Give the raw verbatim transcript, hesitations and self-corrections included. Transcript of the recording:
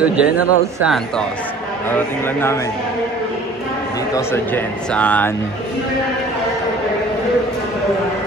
General Santos. Narating lang namin dito sa GenSan.